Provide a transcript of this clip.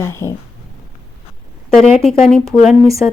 आहे. तर या ठिकाणी पुरण मिसळत.